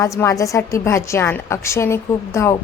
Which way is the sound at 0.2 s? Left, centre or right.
Centre.